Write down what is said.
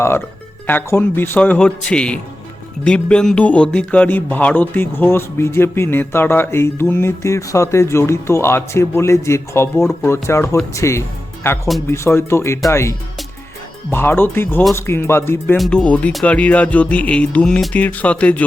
আর এখন বিষয় হচ্ছে, দিব্যেন্দু অধিকারী, ভারতী ঘোষ, বিজেপি নেতারা এই দুর্নীতির সাথে জড়িত আছে বলে যে খবর প্রচার হচ্ছে, এখন বিষয় তো এটাই, ভারতী ঘোষ কিংবা দিব্যেন্দু অধিকারীরা যদি এই দুর্নীতির সাথে